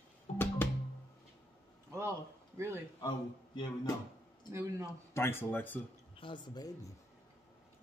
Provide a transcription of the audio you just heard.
Oh, really? Oh, yeah, we know. Yeah, we know. Thanks, Alexa. How's the baby?